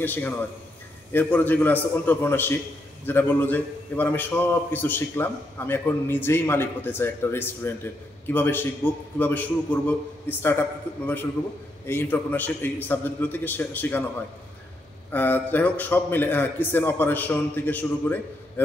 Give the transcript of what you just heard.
শেখানো হয়। এরপরে যেগুলো আছে এন্টারপ্রেনারশিপ, যেটা বললো যে এবার আমি সব কিছু শিখলাম, আমি এখন নিজেই মালিক হতে চাই একটা রেস্টুরেন্টের, কিভাবে শিখবো, কিভাবে শুরু করব, স্টার্ট আপ কীভাবে শুরু করবো, এই এন্টারপ্রেনারশিপ এই সাবজেক্টগুলো থেকে শেখানো হয়। যাই হোক, সব মিলে কিচেন অপারেশন থেকে শুরু করে।